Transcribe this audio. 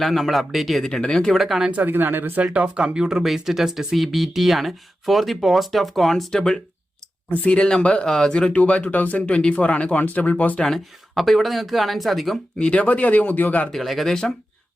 നമ്മൾ അപ്ഡേറ്റ് ചെയ്തിട്ടുണ്ട്. നിങ്ങൾക്ക് ഇവിടെ കാണാൻ സാധിക്കുന്നതാണ് result of computer based test CBT ആണ് for the post of constable, serial number 02/2024 ആണ്, കോൺസ്റ്റബിൾ പോസ്റ്റ് ആണ്. അപ്പോൾ ഇവിടെ നിങ്ങൾക്ക് കാണാൻ സാധിക്കും നിരവധി അധികം ഉദ്യോഗാർത്ഥികൾ, ഏകദേശം